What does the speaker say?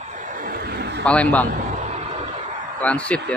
Palembang. Transit ya.